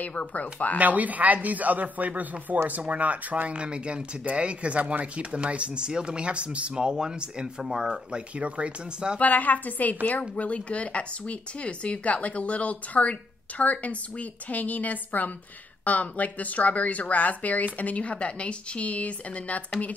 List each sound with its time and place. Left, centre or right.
0.0 s speech: left
0.7 s speech: right
3.5 s speech: right
6.7 s speech: centre
9.2 s a woman's voice: left